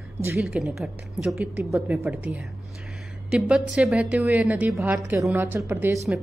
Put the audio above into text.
झील के निकट, जो कि तिब्बत में पड़ती है। तिब्बत से बहते हुए नदी भारत के अरुणाचल प्रदेश में।